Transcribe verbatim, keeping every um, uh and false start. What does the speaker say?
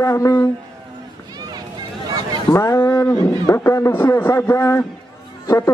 Rahmi main bukan di sia saja. Suatu.